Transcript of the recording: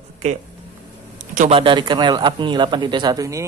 Oke, coba dari kernel Agni 8.1 ini.